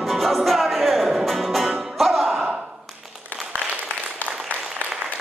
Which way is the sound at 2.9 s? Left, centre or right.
Centre.